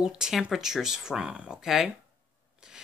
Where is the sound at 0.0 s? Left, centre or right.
Centre.